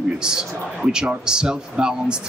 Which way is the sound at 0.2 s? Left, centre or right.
Centre.